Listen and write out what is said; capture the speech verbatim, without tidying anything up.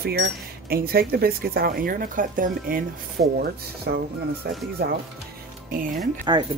And you take the biscuits out and you're gonna cut them in fours. So I'm gonna set these out. And all right, the